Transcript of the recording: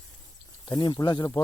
தண்ணியும் ஃபுல்லாக சொல்ல.